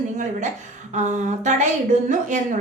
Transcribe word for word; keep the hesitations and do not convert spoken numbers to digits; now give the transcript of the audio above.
നിങ്ങളിവിടെ തടയിടുന്നു എന്നുള്ള.